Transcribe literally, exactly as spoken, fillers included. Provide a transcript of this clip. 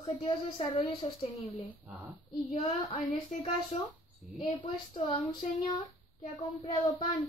Objetivos de Desarrollo Sostenible. Ajá. Y yo, en este caso, Sí. he puesto a un señor que ha comprado pan.